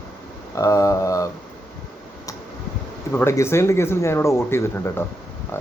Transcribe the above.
ഇപ്പോൾ ഇവിടെ ഗിസൈലിന്റെ കേസിൽ ഞാനിവിടെ വോട്ട് ചെയ്തിട്ടുണ്ട് കേട്ടോ.